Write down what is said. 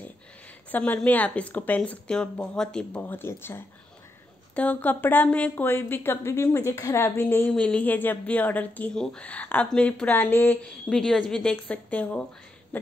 Summer में आप इसको पहन सकते हो, बहुत ही बहुत ही अच्छा है। तो कपड़ा में कोई भी कभी भी मुझे ख़राबी नहीं मिली है जब भी ऑर्डर की हूँ। आप मेरी पुराने वीडियोज़ भी देख सकते हो।